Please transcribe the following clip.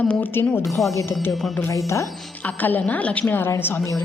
ಮೂರ್ತಿನೂ ಉದ್ಭವ ಆಗೈತೆ ಅಂತ ತಿಳ್ಕೊಂಡು ರೈತ ಆ ಕಲ್ಲನ್ನು ಲಕ್ಷ್ಮೀನಾರಾಯಣ ಸ್ವಾಮಿಯವ್ರಿಗೆ.